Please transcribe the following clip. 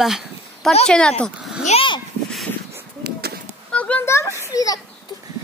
Patrzcie na to. Nie! Oglądamy chwilę.